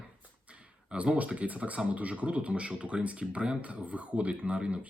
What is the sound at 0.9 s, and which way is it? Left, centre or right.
Speech, right.